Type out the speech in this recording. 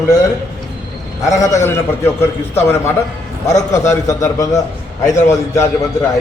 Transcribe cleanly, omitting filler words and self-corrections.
లేదని అర్హత కలిగిన ప్రతి ఒక్కరికి ఇస్తామనే మాట మరొక్కసారి సందర్భంగా హైదరాబాద్ ఇన్ఛార్జ్ మంత్రి.